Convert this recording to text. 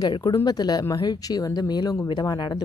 குடும்பத்தில் மகிழ்ச்சி வந்து மேலோங்கும் விதமாக நடந்து.